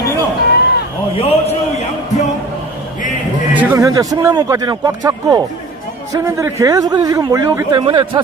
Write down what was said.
여주 양평. 지금 현재 숭례문까지는 꽉 찼고 시민들이 계속해서 지금 몰려오기 때문에 차.